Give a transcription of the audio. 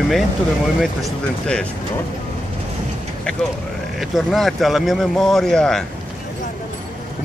Del movimento studentesco, ecco, è tornata alla mia memoria.